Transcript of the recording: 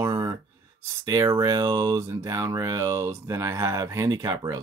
More stair rails and down rails than I have handicap rails.